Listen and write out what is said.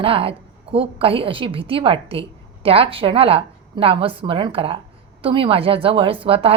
मनात खूप काही अशी भीती वाटते, त्या क्षणाला नामस्मरण करा. तुम्ही माझ्याजवळ स्वतः.